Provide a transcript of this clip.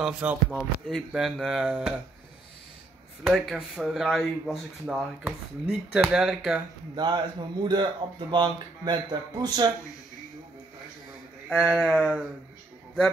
Veldman. Ik ben lekker vrij was ik vandaag. Ik hoef niet te werken. Daar is mijn moeder op de bank met de poesen. En de